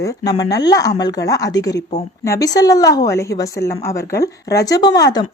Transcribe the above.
நம்ம நல்ல அமல்களை அதிகரிப்போம். நபி ஸல்லல்லாஹு அலைஹி வஸல்லம் அவர்கள் ரஜப மாதம்